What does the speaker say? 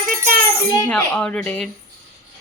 We have ordered.